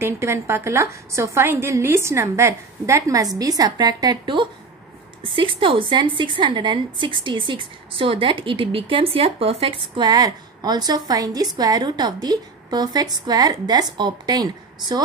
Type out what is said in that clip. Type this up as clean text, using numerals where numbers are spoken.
10th one பார்க்கலாம். So find the least number that must be subtracted to 6666 so that it becomes a perfect square. Also find the square root of the perfect square thus obtained. So